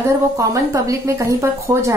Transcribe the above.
अगर वो common public में कहीं पर खो जाए।